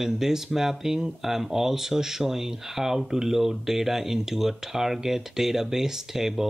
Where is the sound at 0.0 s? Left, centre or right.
Centre.